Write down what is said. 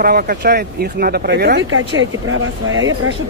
Права качает, их надо проверять. Это вы качаете права свои, а я прошу.